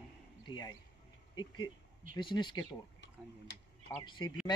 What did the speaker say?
दिया है एक बिजनेस के तौर पे। हाँ जी, हाँ जी। आपसे भी।